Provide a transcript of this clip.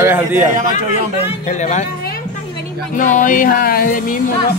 Vez al día. No, hija, es el mismo. No.